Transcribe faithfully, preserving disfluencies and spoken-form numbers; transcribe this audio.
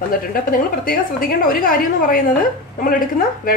വന്നിട്ടുണ്ട്. അപ്പോൾ നിങ്ങൾ പ്രത്യേകം ശ്രദ്ധിക്കേണ്ട ഒരു കാര്യം എന്ന് പറയുന്നത്, നമ്മൾ എടുക്കുന്ന